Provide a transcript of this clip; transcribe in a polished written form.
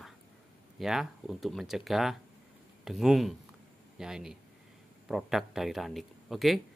Ya, untuk mencegah dengung. Ya, ini produk dari Ranik. Oke.